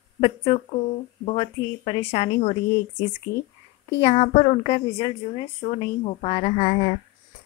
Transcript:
बच्चों को बहुत ही परेशानी हो रही है एक चीज़ की कि यहाँ पर उनका रिज़ल्ट जो है शो नहीं हो पा रहा है।